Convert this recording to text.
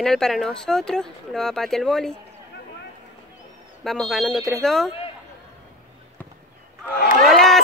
Penal para nosotros, lo va a patear el boli. Vamos ganando 3-2. ¡Golazo!